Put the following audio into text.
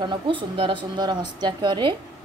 ସୁନ୍ଦର ସୁନ୍ଦର ହସ୍ତାକ୍ଷରରେ।